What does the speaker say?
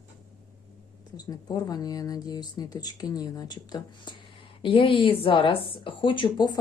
Це ж не порвані, я надіюсь, ниточки ні, начебто. Я її зараз хочу пофарбувати.